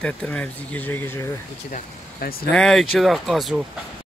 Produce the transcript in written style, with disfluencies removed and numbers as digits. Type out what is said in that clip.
Ettirme bizi gece gece. 2 dakika. Ben Ne 2 dakikası o?